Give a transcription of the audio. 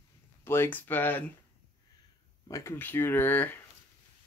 Blake's bed, my computer.